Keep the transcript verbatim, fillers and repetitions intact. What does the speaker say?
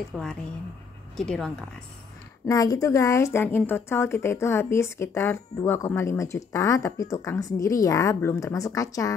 Dikeluarin jadi ruang kelas. Nah gitu guys, dan in total kita itu habis sekitar dua koma lima juta, tapi tukang sendiri ya, belum termasuk kaca.